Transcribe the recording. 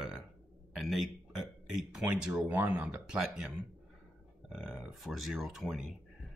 An 8.01 on the platinum for 0.20.